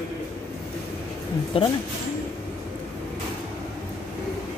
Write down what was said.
Tara na.